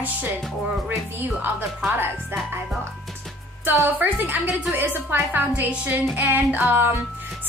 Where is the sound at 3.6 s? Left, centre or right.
Right.